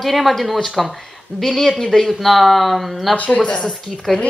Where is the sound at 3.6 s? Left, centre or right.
Centre.